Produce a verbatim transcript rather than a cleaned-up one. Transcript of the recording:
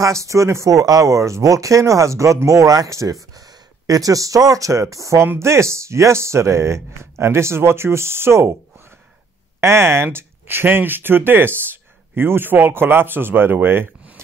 Past twenty-four hours, volcano has got more active. It started from this yesterday, and this is what you saw, and changed to this. Huge wall collapses, by the way.